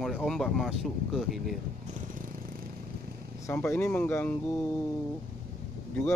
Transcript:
Oleh ombak masuk ke hilir. Sampah ini mengganggu juga.